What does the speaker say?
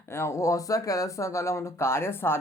ಹೊಸ ಕೆಲಸಗಳ ಒಂದು ಕಾರ್ಯ.